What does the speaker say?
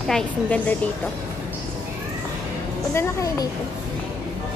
Guys, ang ganda dito. Punta na kayo dito.